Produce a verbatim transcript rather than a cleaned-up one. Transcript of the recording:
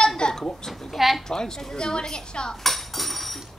You've got to come up with something. You've got to Okay. keep trying stuff. I don't want to get shot.